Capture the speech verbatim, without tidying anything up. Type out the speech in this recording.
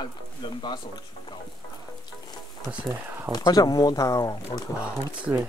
人把手举高。哇塞，好好想摸它哦，好可爱。猴子哎。